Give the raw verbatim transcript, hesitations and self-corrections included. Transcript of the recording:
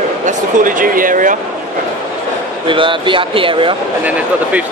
That's the Call of Duty area with a V I P area, and then they've got the booths.